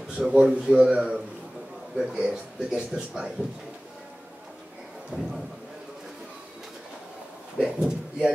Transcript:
L'evolució d'aquest espai. Bé, hi ha